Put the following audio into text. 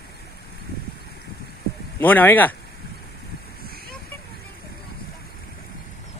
Mona, venga.